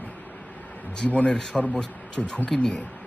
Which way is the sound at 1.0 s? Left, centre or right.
Left.